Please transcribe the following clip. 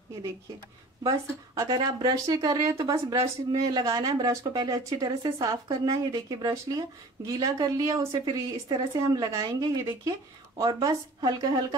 ये देखिए, बस अगर आप ब्रश से कर रहे हो तो बस ब्रश में लगाना है, ब्रश को पहले अच्छी तरह से साफ करना है। ये देखिए ब्रश लिया, गीला कर लिया, उसे फिर इस तरह से हम लगाएंगे। ये देखिए, और बस हल्का हल्का।